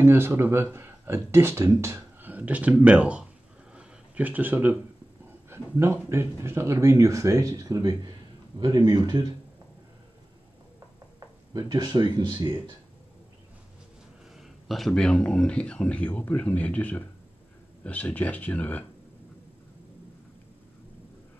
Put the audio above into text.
A sort of a distant mill, just to sort of, not, it's not going to be in your face, it's going to be very muted, but just so you can see it. That'll be on here. We'll put it on here, just a suggestion of a.